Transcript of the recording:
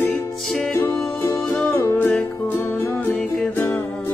ইচ্ছেগুলোর এখন অনেক দাম।